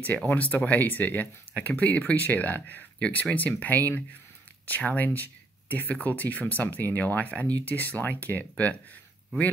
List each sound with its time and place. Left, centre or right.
0.3 s speech: left